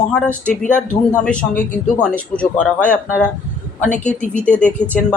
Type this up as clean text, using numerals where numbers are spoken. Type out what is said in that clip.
মহারাষ্ট্রে বিরাট ধুমধামের সঙ্গে কিন্তু গণেশ পুজো করা হয়। আপনারা অনেকেই টিভিতে দেখেছেন।